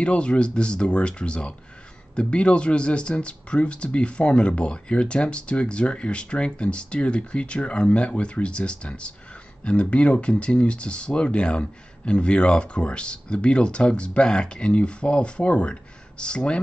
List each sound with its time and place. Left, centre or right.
0.0 s speech: left